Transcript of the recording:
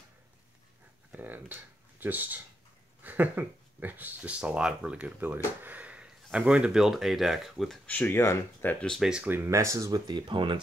And just there's just a lot of really good abilities. I'm going to build a deck with Shu Yun that just basically messes with the opponent's